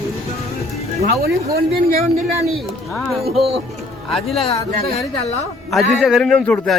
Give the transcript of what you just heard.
भाऊनी फोन बिन घेऊन दिला नाही. हो. आजीला तुमच्या घरी चालला? आजीच्या घरी नेऊन सोडतोय.